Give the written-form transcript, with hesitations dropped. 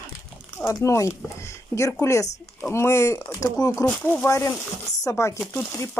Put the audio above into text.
Одной. Геркулес. Мы такую крупу варим с собаки. Тут 3